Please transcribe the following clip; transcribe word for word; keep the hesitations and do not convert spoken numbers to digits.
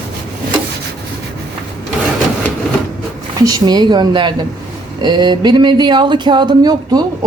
Pişmeye gönderdim. Ee, benim evde yağlı kağıdım yoktu.